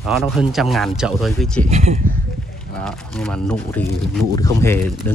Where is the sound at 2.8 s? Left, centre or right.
Centre.